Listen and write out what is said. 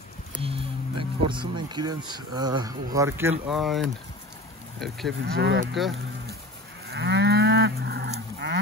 Մենք փորձում ենք իրենց ուղարկել այն ներքևի ձորակը։